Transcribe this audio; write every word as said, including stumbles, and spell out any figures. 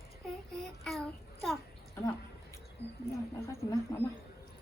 เอาตก เอามา มามาค่ะกินมามามา